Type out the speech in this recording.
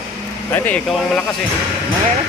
Ay, hindi, ikaw ang malakas eh. Mamaya na.